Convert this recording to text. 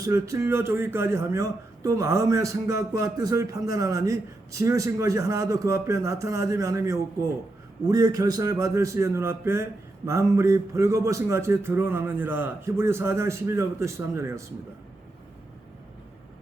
찔러 쪼기까지 하며 또 마음의 생각과 뜻을 판단하나니 지으신 것이 하나도 그 앞에 나타나지 않음이 없고 우리의 결산을 받을 시에 눈앞에 만물이 벌거벗은 같이 드러나느니라. 히브리 4장 12절부터 13절이었습니다.